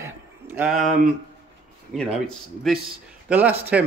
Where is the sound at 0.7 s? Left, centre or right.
Right.